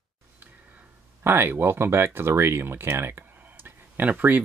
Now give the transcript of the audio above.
Hi, welcome back to the Radio Mechanic. In a previous